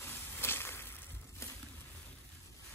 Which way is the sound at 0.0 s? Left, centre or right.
Left.